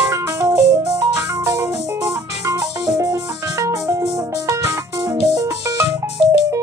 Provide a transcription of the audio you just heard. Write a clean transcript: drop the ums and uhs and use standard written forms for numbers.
(no speech)